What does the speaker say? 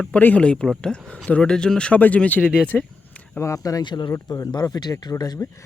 পরেই হলো এই প্লটটা। তো রোডের জন্য সবাই জমি ছেড়ে দিয়েছে এবং আপনারা ইনশাল্লাহ রোড পাবেন। 12 ফিটের একটা রোড আসবে।